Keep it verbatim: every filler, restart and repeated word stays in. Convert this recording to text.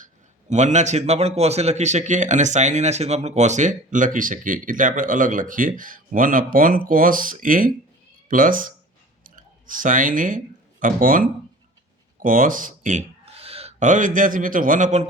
વનના છેદમાં પણ કોસ એ લખી શકીએ અને સાઇન એના છેદમાં પણ કોસ એ લખી શકીએ એટલે આપણે અલગ લખીએ one upon cos A plus sine A upon cos A હવે વિદ્યાર્થી મિત્રો વન અપોન.